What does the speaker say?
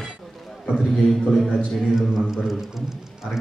பத்திரிகை, தொலைக்காட்சி, இணையதள நண்பர்களுக்கும்.